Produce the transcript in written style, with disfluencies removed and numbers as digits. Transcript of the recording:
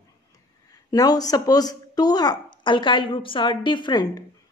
Now suppose two alkyl groups are different.